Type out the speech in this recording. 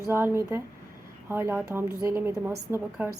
Düzelmedi. Hala tam düzelemedim. Aslına bakarsanız.